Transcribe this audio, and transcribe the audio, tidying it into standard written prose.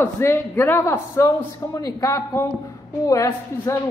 Fazer gravação, se comunicar com o ESP01.